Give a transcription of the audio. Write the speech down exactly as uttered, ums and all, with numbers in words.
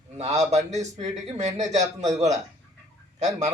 నా బండి స్పీడ్కి మెయింటైన్ చేస్తుంది అది కూడా. కానీ మన.